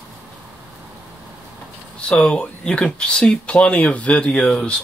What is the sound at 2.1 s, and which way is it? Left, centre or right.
Speech, centre.